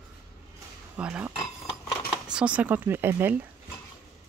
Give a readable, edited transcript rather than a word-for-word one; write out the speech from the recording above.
Voilà, 150 ml.